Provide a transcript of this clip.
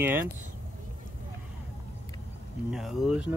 Ants. No, there's no.